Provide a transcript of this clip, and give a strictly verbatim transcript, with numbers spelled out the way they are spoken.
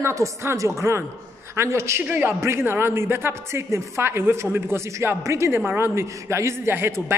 Now to stand your ground. And your children you are bringing around me, you better take them far away from me, because if you are bringing them around me, you are using their head to buy.